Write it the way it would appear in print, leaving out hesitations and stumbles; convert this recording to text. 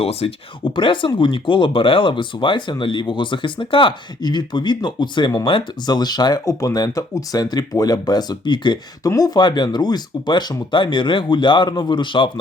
Досить. У пресингу Нікола Барелла висувається на лівого захисника і, відповідно, у цей момент залишає опонента у центрі поля без опіки. Тому Фабіан Руїс у першому таймі регулярно вирушав.